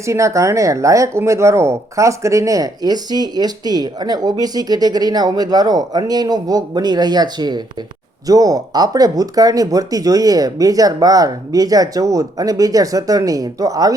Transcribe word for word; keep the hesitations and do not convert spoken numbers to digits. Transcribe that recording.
ના કારણે લાયક ઉમેદવારો, ખાસ કરીને એસસી, એસટી અને ઓબીસી કેટેગરીના ઉમેદવારો અન્યાયનો ભોગ બની રહ્યા છે. જો આપણે ભૂતકાળની ભરતી જોઈએ, બે હજાર બાર, બે હજાર ચૌદ અને બે હજાર સત્તરની, તો આવી.